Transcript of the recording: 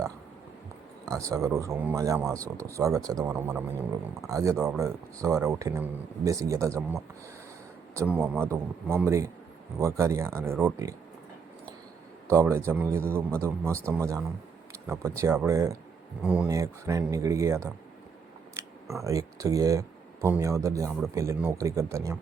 આશા કરું છું મજામાં હશો. તો સ્વાગત છે તમારું મારા મિની બ્લોગમાં. આજે તો આપણે સવારે ઉઠીને બેસી ગયા હતા જમવા. જમવામાં હતું મમરી, વઘારિયા અને રોટલી. તો આપણે જમી લીધું હતું બધું મસ્ત મજાનું. અને પછી આપણે હું ને એક ફ્રેન્ડ નીકળી ગયા હતા એક જગ્યાએ ભૂમિયાવદર, જ્યાં આપણે પહેલે નોકરી કરતા ત્યાં.